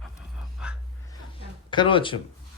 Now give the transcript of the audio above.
Коротше.